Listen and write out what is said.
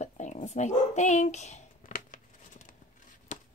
Things. And I think